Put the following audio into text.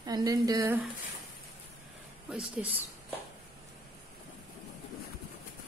And then the, what is this?